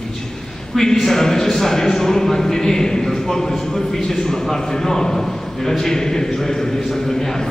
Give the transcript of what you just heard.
Quindi sarà necessario solo mantenere il trasporto di superficie sulla parte nord della Celica, cioè da via San Damiano.